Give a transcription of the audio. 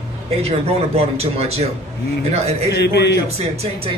Adrien Broner brought him to my gym. And Adrien Broner kept saying, Tank, Tank,